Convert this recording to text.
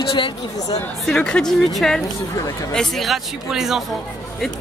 Mutuel qui fait ça. C'est le Crédit Mutuel. Et c'est gratuit pour les enfants.